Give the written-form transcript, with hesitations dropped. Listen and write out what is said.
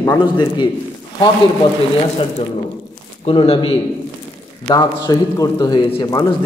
মানুষদেরকে হকের পথে নিয়ে আসার জন্য কোনো নবীর দাঁত শহীদ করতে হয়েছে, মানুষদের।